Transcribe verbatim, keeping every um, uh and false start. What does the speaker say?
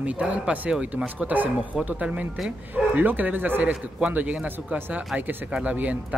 Mitad del paseo y tu mascota se mojó totalmente, lo que debes de hacer es que cuando lleguen a su casa hay que secarla bien.